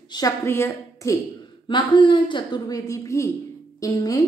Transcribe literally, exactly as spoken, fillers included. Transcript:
सक्रिय थे। माखनलाल चतुर्वेदी भी इनमें।